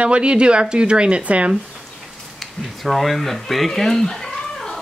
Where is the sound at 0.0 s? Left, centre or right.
Right.